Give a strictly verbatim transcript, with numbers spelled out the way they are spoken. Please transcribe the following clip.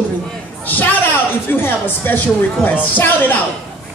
Shout out if you have a special request. Shout it out.